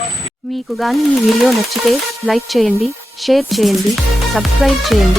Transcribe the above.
మీకు గాని ఈ వీడియో నచ్చితే లైక్ చేయండి, షేర్ చేయండి, సబ్స్క్రైబ్ చేయండి.